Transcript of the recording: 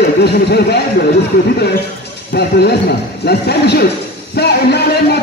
Jersey number 25, Disco Peter. Back to Ledesma. Last time to shoot. Sa ilalim.